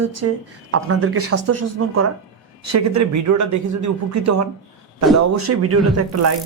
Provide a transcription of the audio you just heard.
হচ্ছে আপনাদেরকে স্বাস্থ্য সচেতন করা। সেক্ষেত্রে ভিডিওটা দেখে যদি উপকৃত হন তাহলে অবশ্যই ভিডিওটাতে একটা লাইক।